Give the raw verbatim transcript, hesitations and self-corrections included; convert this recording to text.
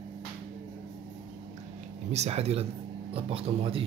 المساحة ديال هاد l'appartement هادي.